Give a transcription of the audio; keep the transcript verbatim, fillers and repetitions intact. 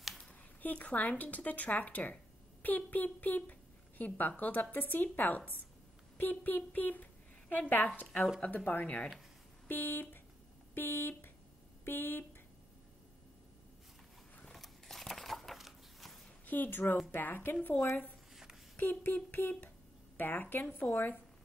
He climbed into the tractor. Peep, peep, peep. He buckled up the seat belts. Peep, peep, peep, and backed out of the barnyard. Beep, beep, beep. He drove back and forth. Peep, peep, peep, back and forth.